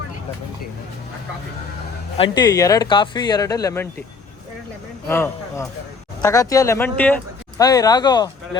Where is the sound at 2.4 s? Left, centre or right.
Centre.